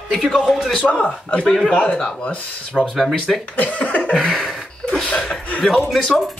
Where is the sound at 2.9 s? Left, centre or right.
Centre.